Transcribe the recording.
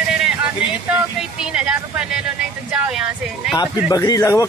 दे रहे और नहीं तो कोई 3000 रुपए ले लो, नहीं तो जाओ यहाँ से। नहीं आपकी बकरी लगभग।